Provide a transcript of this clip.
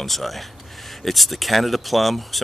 Bonsai. It's the Canada plum.